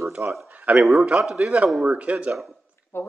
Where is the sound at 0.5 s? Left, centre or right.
Right.